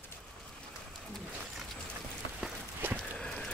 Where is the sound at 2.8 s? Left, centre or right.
Right.